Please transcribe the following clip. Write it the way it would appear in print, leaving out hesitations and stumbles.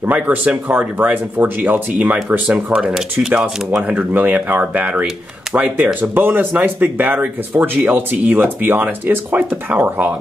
Your micro SIM card, your Verizon 4G LTE micro SIM card, and a 2,100 milliamp hour battery right there. So bonus, nice big battery, because 4G LTE, let's be honest, is quite the power hog.